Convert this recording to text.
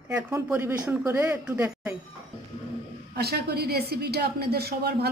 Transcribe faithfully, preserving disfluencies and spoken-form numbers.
এখন পরিবেশন করে একটু দেখাই। আশা করি রেসিপিটা আপনাদের সবার ভালো।